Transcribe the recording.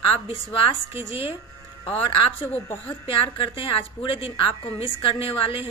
आप विश्वास कीजिए और आपसे वो बहुत प्यार करते हैं। आज पूरे दिन आपको मिस करने वाले हैं।